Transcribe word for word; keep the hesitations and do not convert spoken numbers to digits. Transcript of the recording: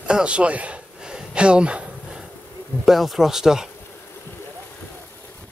Outside helm, bow thruster.